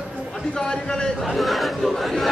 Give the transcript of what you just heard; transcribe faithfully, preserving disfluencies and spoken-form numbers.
അധികാരികളെ.